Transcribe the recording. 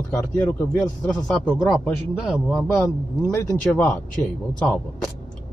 Cartierul, că el trebuie să sape o groapă și da, bă, am nimerit în ceva, ce o țavă.